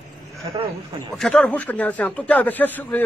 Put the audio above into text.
ݯھترارو ہوݰ کونی اسیان۔ تو کیہ بیسیس